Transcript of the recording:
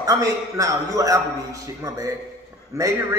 I mean, nah, you an Applebee's chick, my bad. Maybe.